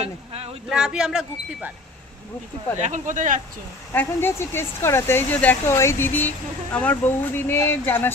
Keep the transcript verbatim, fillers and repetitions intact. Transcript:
হ্যাঁ, ওই তো। নাবি আমরা গুপ্তিপাড়া। গুপ্তিপাড়া। এখন কোথায় যাচ্ছ? এখন যাচ্ছি টেস্ট করাতে। এই যে দেখো, এই দিদি আমার বহুদিনের জানা।